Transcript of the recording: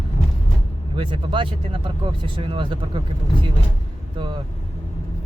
Ви це побачите на парковці, що він у вас до парковки був цілий, то.